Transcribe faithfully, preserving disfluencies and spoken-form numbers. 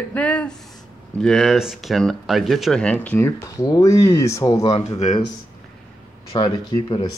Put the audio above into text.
This? Yes, can I get your hand? Can you please hold on to this? Try to keep it a